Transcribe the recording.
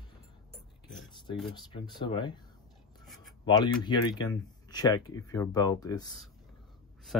Okay, let's take the springs away. While you're here, you can check if your belt is